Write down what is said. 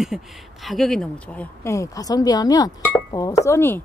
가격이 너무 좋아요. 네, 가성비하면 써니.